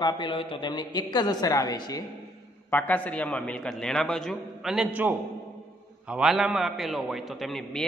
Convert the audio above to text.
આપેલો હોય તો તેમની એક જ અસર આવે છે, પાકા સરિયામાં મિલકત લેણા બાજુ, અને જો હવાલામાં આપેલો હોય તો તેમની બે.